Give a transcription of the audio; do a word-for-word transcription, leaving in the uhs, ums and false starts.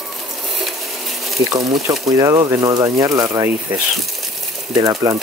Y con mucho cuidado de no dañar las raíces de la planta.